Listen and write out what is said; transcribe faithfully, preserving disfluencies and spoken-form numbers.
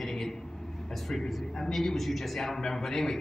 Getting it as frequently. Uh, Maybe it was you, Jesse, I don't remember, but anyway,